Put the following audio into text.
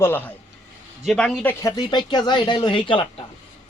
বলা হয়। যে বাঙ্গিটা খেতেই পাইকা যায়, এটা হলো এই কালারটা।